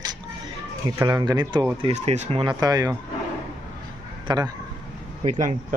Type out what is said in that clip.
Talagang ganito, tiis-tiis muna tayo. Tara, wait lang.